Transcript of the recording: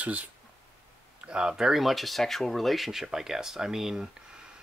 Was very much a sexual relationship, I guess. I mean,